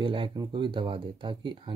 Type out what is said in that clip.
Bell icon को भी दबा दें ताकि।